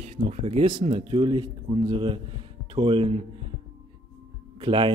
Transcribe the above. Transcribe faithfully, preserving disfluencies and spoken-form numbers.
Noch vergessen, natürlich unsere tollen kleinen.